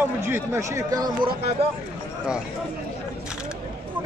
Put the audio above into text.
من جهة ماشي كان مراقبة.